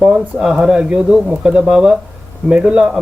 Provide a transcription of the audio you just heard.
Pond's ಆಹಾರ ಅಗಿಯೋದು, ಮುಖದ ಭಾವ, ಮೆಡುಲಾ.